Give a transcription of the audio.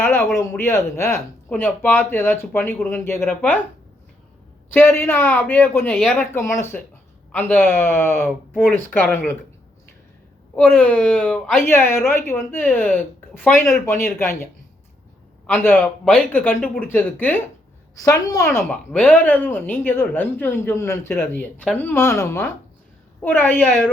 அவ்வளோ முடியாதுங்க, கொஞ்சம் பார்த்து ஏதாச்சும் பண்ணி கொடுங்கன்னு கேட்குறப்ப சரி நான் அப்படியே கொஞ்சம் இறக்க மனசு அந்த போலீஸ்காரங்களுக்கு ஒரு 5000 ரூபாய்க்கு வந்து ஃபைனல் பண்ணியிருக்காங்க. அந்த பைக்கை கண்டுபிடிச்சதுக்கு சன்மானமாக, வேறு எதுவும் நீங்கள் ஏதோ லஞ்சம் கிஞ்சம்னு நினச்சிடாதீங்க, சன்மானமாக ஒரு 5000.